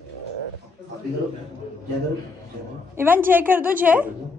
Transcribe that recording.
आप भी करो, जय करो, इवान जय कर दो, जय।